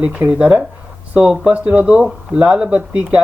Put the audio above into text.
ಹೇಳಿದ್ದಾರೆ. So first ಇರೋದು ಲಾಲ್ ಬತ್ತಿ ಕ್ಯಾ.